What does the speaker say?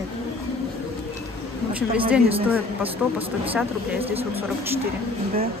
В общем, везде они стоят по 100, по 150 рублей, а здесь вот 44. Да.